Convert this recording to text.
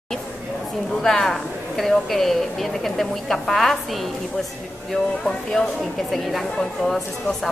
Sin duda creo que viene gente muy capaz y pues yo confío en que seguirán con todos estos.